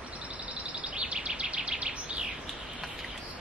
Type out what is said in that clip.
(no speech)